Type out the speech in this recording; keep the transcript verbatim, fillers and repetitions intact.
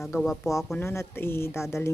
Gagawa po ako nun at idadalhin.